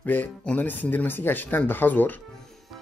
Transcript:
Ve onların sindirmesi gerçekten daha zor.